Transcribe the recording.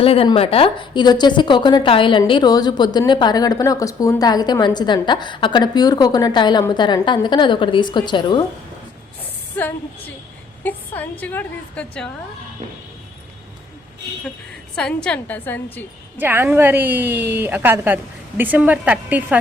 లేదనమాట. ఇది వచ్చేసి కోకోనట్ ఆయిల్ అండి. రోజు పొద్దున్నే పరగడుపున ఒక స్పూన్ తాగితే మంచిదంట. అక్కడ pure coconut oil అమ్ముతారంట, అందుకని అది ఒకటి తీసుకొచ్చారు. సంచి సంచి కూడా తీసుకొచ్చావా? సంచి అంట, సంచి. జనవరి కాదు కాదు, డిసెంబర్ 31.